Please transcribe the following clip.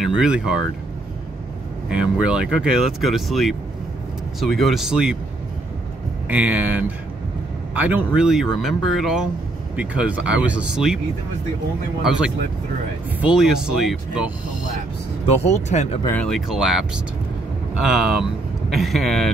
Really hard. And we're like, okay, let's go to sleep. So we go to sleep, and I don't really remember it all because I was asleep. Ethan was the only one that I was like slept through it. Fully asleep. The whole tent apparently collapsed. And